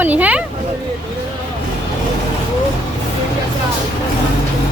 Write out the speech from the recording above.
হ্যাঁ।